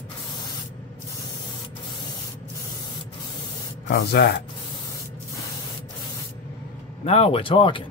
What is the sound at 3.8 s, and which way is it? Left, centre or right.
Speech, left.